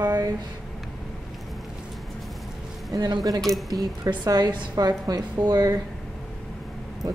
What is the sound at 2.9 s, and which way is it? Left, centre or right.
A woman's voice, right.